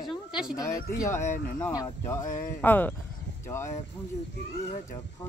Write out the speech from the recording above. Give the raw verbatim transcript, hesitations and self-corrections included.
Tí giờ em này nó cho em Ờ. Cho em phong dư tiểu hết cho.